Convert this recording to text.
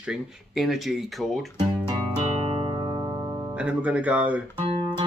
String in a G chord, and then we're going to go.